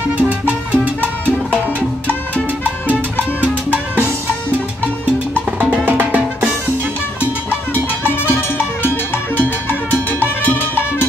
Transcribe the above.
(no speech)